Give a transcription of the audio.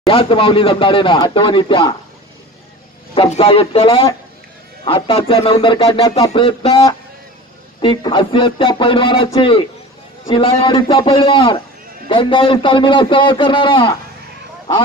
याच माऊली जमदाडेनं आठवणी त्या कब्जा घेतलेला आहे. हाताच्या नवंदर काढण्याचा प्रयत्न, ती खासियत त्या पैलवानाची. चिलाईवाडीचा पैलवान, गंगाई तालमीला सराव करणारा.